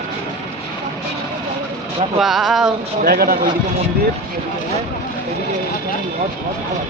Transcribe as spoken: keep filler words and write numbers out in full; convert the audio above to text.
Wow. জায়গাটা ওইদিকে মন্দির, এদিকে।